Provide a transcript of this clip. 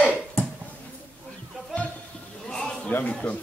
Ja,